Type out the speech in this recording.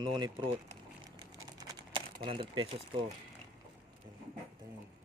Noni fruit. 100 pesos to. Yan, kita nyo.